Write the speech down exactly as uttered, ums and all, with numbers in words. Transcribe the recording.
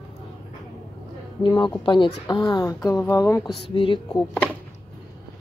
Не могу понять. А, головоломку собери куб.